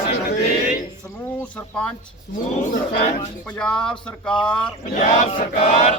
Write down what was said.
سموہ سرپنچ، سموہ سرپنچ، پنجاب سرکار، پنجاب سرکار۔